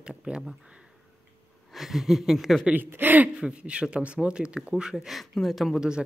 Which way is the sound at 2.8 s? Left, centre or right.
Right.